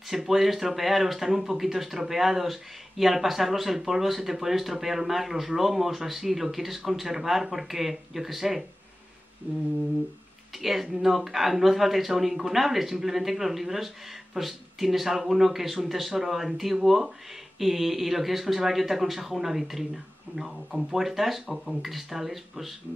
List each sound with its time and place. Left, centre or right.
0.1 s speech: centre
9.5 s humming: right
10.6 s speech: centre